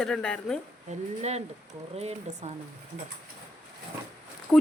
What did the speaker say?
ഉണ്ടായിരുന്നു. എല്ലാം ഉണ്ട്, കുറേ ഉണ്ട് സാധനങ്ങൾ. കണ്ടോ?